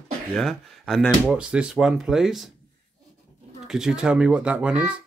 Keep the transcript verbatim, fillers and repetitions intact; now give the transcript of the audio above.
Yeah. And then what's this one, please? Could you tell me what that one is?